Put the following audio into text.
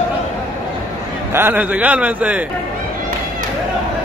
Cálmense, cálmense.